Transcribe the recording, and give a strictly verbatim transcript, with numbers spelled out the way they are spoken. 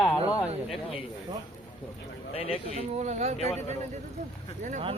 એકવીસ, ત્રણ એકવીસ, એવન કરો.